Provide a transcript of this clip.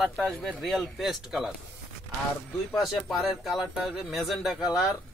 কালারটা আসবে real paste colour, আর দুই পাশে পাড়ের কালারটা আসবে ম্যাজেন্ডা কালার।